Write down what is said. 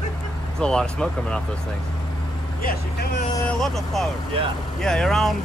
There's a lot of smoke coming off those things. Yes, you have a lot of power. Yeah. Yeah, around.